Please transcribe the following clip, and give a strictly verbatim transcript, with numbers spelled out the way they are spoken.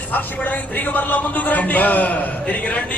సాక్షి పడడానికి తిరిగి మరలా ముందుకు రండి. Come back. తిరిగి రండి.